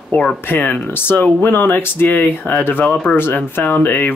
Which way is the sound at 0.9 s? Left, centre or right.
Left.